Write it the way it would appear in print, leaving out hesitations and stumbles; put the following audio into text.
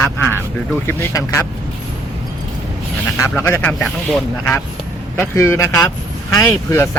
ครับดูคลิปนี้กันครับ นะครับ เราก็จะทำจากข้างบนนะครับ ก็คือนะครับให้เผื่อ